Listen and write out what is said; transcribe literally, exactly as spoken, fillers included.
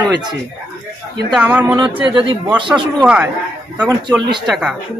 রয়েছে, কিন্তু আমার মনে হচ্ছে যদি বর্ষা শুরু হয় তখন চল্লিশ টাকা।